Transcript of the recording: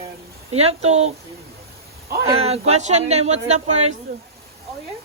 You have to question them. What's the first? Oh, yeah?